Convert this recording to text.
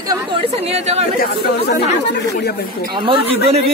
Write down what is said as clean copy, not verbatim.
ଆମକୁ ଓଡ଼ିଶା ନିଆଯାଉ। ଆମର ଜୀବନ ବି।